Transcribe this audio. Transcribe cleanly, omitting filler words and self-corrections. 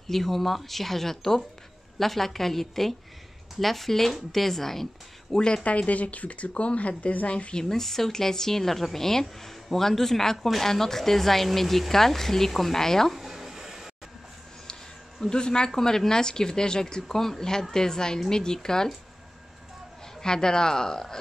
اللي هما شي حاجة top، لا في la qualité لا في les designs و les tailles. Déjà كيف قلت لكم هاد design فيه من 36 ل 40. وغندوز معكم ل un autre design médical، خليكم معايا. ندوز معكم البنات كيف déjà قلت لكم لهاد design ال médical. هذا راه.